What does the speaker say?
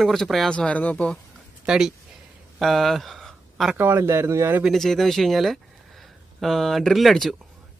കുറച്ച് പ്രയാസമായിരുന്നു. അപ്പോൾ തടി അറക്കവാളില്ലായിരുന്നു. ഞാൻ പിന്നെ ചെയ്തതെന്ന് വെച്ച് കഴിഞ്ഞാൽ ഡ്രില്ലടിച്ചു.